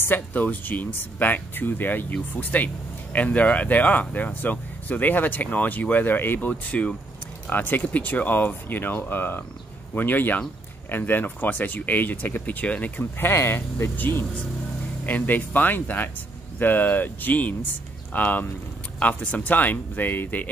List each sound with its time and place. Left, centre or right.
0.0 s speech: left